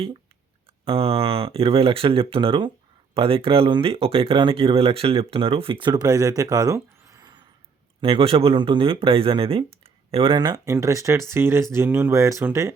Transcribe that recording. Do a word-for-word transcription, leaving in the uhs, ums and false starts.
ఇరవై లక్షలు చెప్తున్నారు. పది ఎకరాలు ఉంది, ఒక ఎకరానికి ఇరవై లక్షలు చెప్తున్నారు. ఫిక్స్డ్ ప్రైస్ అయితే కాదు, నెగోషియబుల్ ఉంటుంది ప్రైస్ అనేది. ఎవరైనా interested, serious, genuine buyers ఉంటే.